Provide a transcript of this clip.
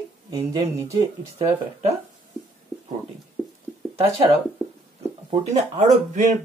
Enzyme নিজে itself একটা protein. তাছাড়াও প্রোটিনে আরো